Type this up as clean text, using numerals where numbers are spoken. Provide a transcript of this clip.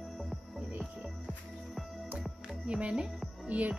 ये देखिए, ये मैंने ईयर